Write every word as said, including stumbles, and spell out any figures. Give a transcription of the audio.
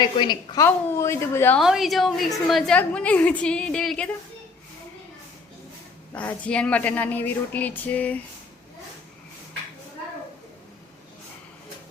કોઈને ખાવું હોય તો બધા આવી જાઓ, મિક્સમાં શાક બનાવ્યું છે. ડેવિલ કહેતો. આ જીયાન માટે નાની એવી રોટલી છે.